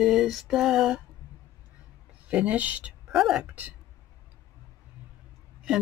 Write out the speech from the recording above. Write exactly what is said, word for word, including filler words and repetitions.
Is the finished product. And